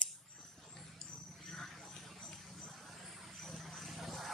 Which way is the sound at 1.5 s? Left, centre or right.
Centre.